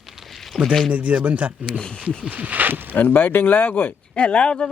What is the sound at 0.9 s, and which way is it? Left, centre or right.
Speech, right.